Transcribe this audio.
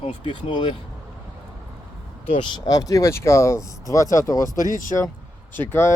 Впіхнули. Тож, автівочка з 20-го сторіччя чекає.